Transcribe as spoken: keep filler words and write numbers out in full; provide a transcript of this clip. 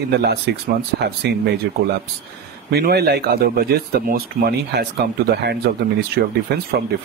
In the last six months have seen major collapse. Meanwhile, like other budgets, the most money has come to the hands of the Ministry of Defense from different.